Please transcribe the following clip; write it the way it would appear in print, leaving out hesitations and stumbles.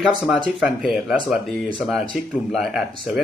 ครับสมาชิกแฟนเพจและสวัสดีสมาชิกกลุ่ม Line @7